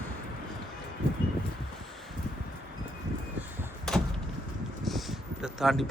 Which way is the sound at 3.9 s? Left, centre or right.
Centre.